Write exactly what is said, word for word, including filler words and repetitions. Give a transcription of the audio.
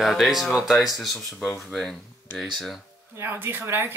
Ja, deze wil Thijs dus op zijn bovenbeen. Deze. Ja, want die gebruik